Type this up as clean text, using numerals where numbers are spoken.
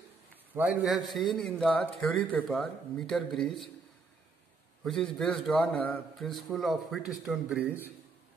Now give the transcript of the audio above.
While we have seen in the theory paper meter bridge, which is based on a principle of Wheatstone bridge.